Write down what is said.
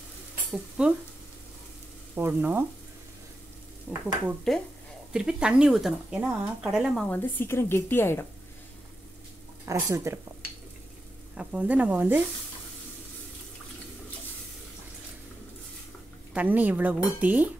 உப்பு போடணும். உப்பு போட்டு திருப்பி தண்ணி ஊற்றணும். ஏன்னா கடலை மாவு வந்து சீக்கிரம் கெட்டி ஆகிடும் அரைச்சி ஊற்றுறப்போ. அப்போ வந்து நம்ம வந்து தண்ணி இவ்வளோ ஊற்றி.